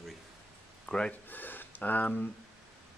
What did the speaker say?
Great.